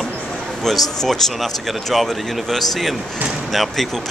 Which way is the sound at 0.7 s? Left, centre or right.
Centre.